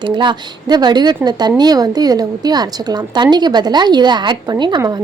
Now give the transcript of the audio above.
பார்த்தீங்களா, இந்த வடிகட்டின தண்ணியை வந்து இதில் ஊற்றி அரைச்சிக்கலாம். தண்ணிக்கு பதிலாக இதை ஆட் பண்ணி நம்ம வந்து.